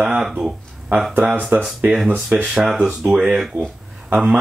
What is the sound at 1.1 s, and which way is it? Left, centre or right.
Speech, right.